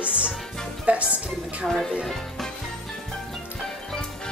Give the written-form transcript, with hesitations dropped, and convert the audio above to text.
The best in the Caribbean.